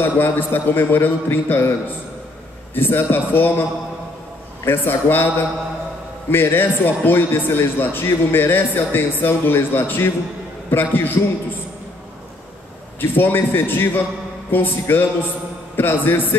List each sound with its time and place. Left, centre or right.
0.0 s a man's voice: left
2.7 s a man's voice: left
4.6 s a man's voice: left
6.3 s a man's voice: left
13.0 s a man's voice: left